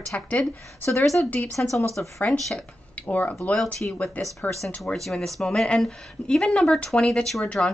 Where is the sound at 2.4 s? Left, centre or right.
Centre.